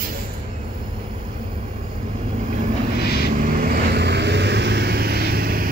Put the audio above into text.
(no speech)